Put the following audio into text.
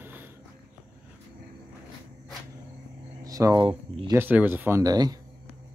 So yesterday was a fun day.